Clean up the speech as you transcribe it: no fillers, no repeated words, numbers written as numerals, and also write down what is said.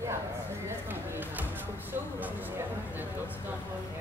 Ja, het is net van een goede naam. Er komt zoveel van de sport net dat ze dan gewoon.